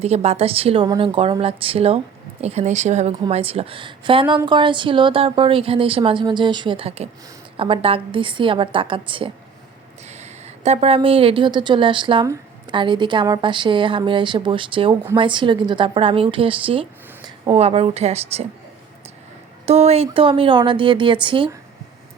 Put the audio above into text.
এদিকে বাতাস ছিল, ওর মনে হয় গরম লাগছিল, এখানে সেভাবে ঘুমাইছিল। ফ্যান অন করা ছিল, তারপর এখানে এসে মাঝে মাঝে শুয়ে থাকে। আবার ডাক দিচ্ছি, আবার তাকাচ্ছে। তারপর আমি রেডি হতে চলে আসলাম। আর এদিকে আমার পাশে হামিরা এসে বসছে, ও ঘুমাইছিল কিন্তু তারপর আমি উঠে আসছি, ও আবার উঠে আসছে। তো এই তো আমি রওনা দিয়ে দিয়েছি।